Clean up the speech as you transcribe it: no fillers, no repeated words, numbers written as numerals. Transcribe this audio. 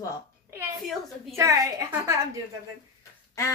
Well. Feels abused. Sorry, I'm doing something.